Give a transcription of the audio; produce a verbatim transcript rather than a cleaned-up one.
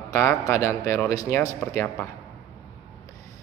Maka keadaan terorisnya seperti apa?